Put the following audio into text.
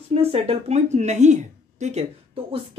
उसमें saddle point नहीं है, ठीक है, तो उसके।